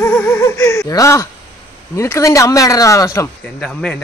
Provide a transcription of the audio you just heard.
എടാ, നിനക്ക് നിന്റെ അമ്മയുടെ പ്രശ്നം. എന്റെ അമ്മ.